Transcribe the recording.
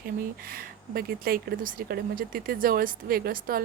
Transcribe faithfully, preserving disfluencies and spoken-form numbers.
मी बघितलं इकडे दुसरीकडे, म्हणजे तिथे जवळच वेगळं स्टॉल.